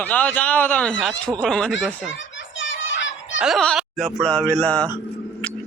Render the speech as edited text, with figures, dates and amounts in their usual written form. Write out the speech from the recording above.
ચકાવો ચકાવો તમે આ છોકરો મને કસમ. અરે મારા આપણા આવેલા.